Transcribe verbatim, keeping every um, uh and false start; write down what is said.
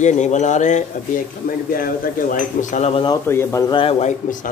ये नहीं बना रहे। अभी एक कमेंट भी आया हुआ था कि वाइट मसाला बनाओ, तो ये बन रहा है वाइट मसाला।